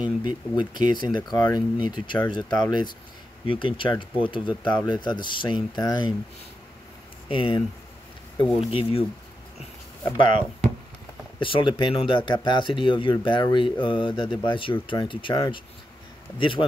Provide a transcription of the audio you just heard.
With kids in the car and need to charge the tablets, you can charge both of the tablets at the same time, and it will give you about, it's all depend on the capacity of your battery, the device you're trying to charge. This one.